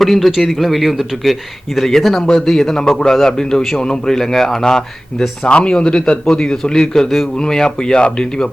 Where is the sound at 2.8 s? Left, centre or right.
Left.